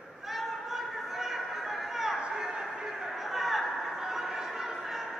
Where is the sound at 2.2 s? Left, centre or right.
Centre.